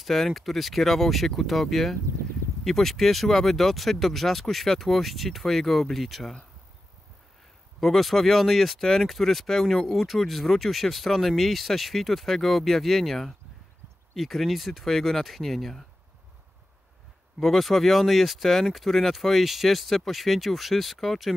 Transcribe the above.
Ten, który skierował się ku Tobie i pośpieszył, aby dotrzeć do brzasku światłości Twojego oblicza. Błogosławiony jest ten, który z pełnią uczuć zwrócił się w stronę miejsca świtu Twego objawienia i krynicy Twojego natchnienia. Błogosławiony jest ten, który na Twojej ścieżce poświęcił wszystko, czym